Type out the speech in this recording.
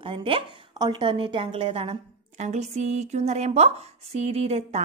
അതിന്റെ alternate angle ഏതാണ്? Angle CEQ എന്ന് പറയുമ്പോൾ CD-യുടെ.